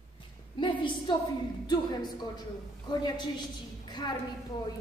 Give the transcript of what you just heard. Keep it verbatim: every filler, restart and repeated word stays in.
Mefistofil duchem skoczył, konia czyści, karmi, poi.